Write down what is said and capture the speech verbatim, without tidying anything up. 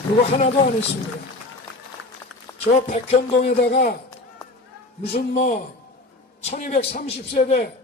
그거 하나도 안 했습니다. 저 백현동에다가 무슨 뭐 천이백삼십 세대.